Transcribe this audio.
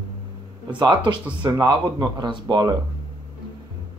Zato što se navodno razboleo.